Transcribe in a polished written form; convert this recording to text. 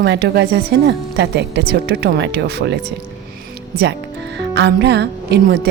Tomato গাছ আছে না, তাতে একটা ছোট্ট টমেটোও ফলেছে। যাক, আমরা এর মধ্যে।